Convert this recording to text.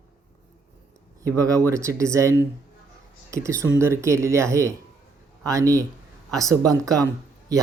ही बघा, वरची डिझाईन किती सुंदर केलेली आहे आणि असं बांधकाम.